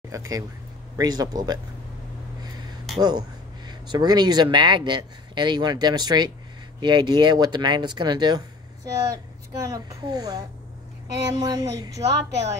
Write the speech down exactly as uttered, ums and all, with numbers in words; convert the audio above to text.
Okay, raise it up a little bit. Whoa. So we're gonna use a magnet. Eddie, you wanna demonstrate the idea, what the magnet's gonna do? So it's gonna pull it. And then when we drop it,